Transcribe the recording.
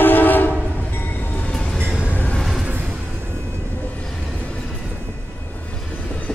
(no speech)